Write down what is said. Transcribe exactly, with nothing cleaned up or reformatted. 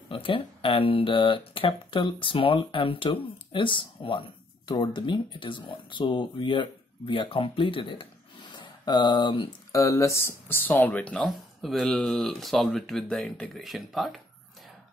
Okay, and uh, capital small m two is one. Throughout the beam it is one. So we are we are completed it. Um, uh, let's solve it now. We'll solve it with the integration part.